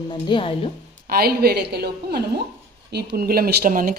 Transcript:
ఉందండి oil. Oil వేడెక్కేలోపు మనము ఈ పునుగుల మిశ్రమాన్ని